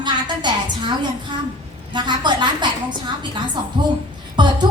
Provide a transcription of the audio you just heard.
งานตั้งแต่เช้ายันค่ำนะคะ เปิดร้าน8โมงเช้าปิดร้าน2ทุ่มเปิดทุก